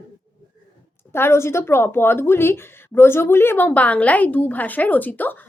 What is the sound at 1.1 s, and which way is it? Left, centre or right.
A woman's voice, left.